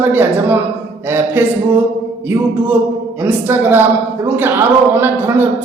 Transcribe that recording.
Media যেমন Facebook, YouTube, Instagram এবং কি আরও অনেক ধরনের।